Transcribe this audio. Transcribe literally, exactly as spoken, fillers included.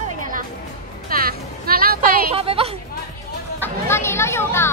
เป็นไงล่ะ จ้ะมาเล่าไป ไปป่ะ ตอนนี้เราอยู่กับ